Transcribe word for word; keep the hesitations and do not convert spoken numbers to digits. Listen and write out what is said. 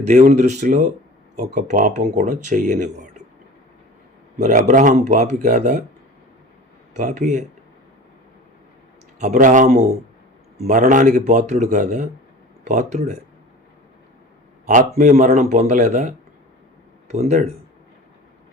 దేవుని దృష్టిలో ఒక పాపం కూడా చెయ్యనివాడు. మరి అబ్రహాం పాపి కాదా? పాపియే. అబ్రహాము మరణానికి పాత్రుడు కాదా? పాత్రుడే. ఆత్మీయ మరణం పొందలేదా? పొందాడు.